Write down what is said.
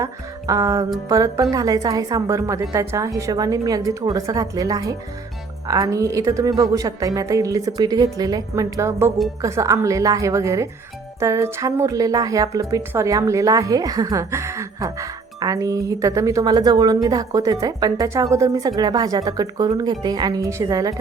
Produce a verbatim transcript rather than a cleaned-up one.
परत पण घालायचं आहे सांबरमध्ये, त्याच्या हिशोबाने मी अगदी थोडंसं घातलेलं आहे. आणि इथं तुम्ही बघू शकता, मी आता इडलीचं पीठ घेतलेलं आहे. म्हटलं बघू कसं आंबलेलं आहे वगैरे, तर छान मुरलेलं आहे आपलं पीठ, सॉरी आंबलेलं आहे. हां, आणि इथं तर मी तुम्हाला जवळून मी दाखवतेच आहे, पण त्याच्या अगोदर मी सगळ्या भाज्या आता कट करून घेते आणि शिजायला.